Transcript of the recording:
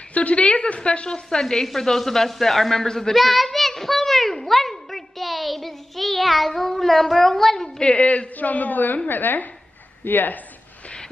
So today is a special Sunday for those of us that are members of the church. It's Palmer's one birthday, but she has a number one birthday. It is. Show them the balloon right there. Yes.